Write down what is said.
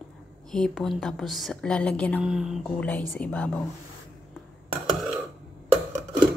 Hipon, tapos lalagyan ng gulay sa ibabaw.